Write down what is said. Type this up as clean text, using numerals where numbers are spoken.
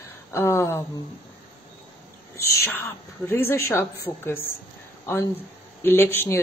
Sharp, razor sharp focus on electioneering.